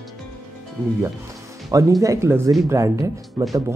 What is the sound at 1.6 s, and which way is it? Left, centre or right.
Speech, right.